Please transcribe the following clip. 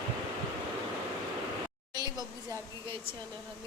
બબુ જાગી ગઈ છે અને રમી.